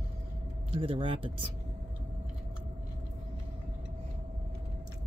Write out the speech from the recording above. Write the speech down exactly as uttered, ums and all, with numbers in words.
Look at the rapids.